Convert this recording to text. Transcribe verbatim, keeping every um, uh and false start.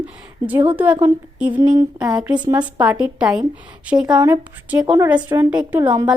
যেহেতু এখন evening Christmas পার্টির টাইম, সেই কারণে যে কোনো রেস্টুরেন্টে একটু লম্বা।